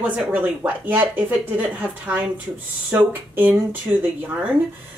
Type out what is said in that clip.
Wasn't really wet yet, if it didn't have time to soak into the yarn,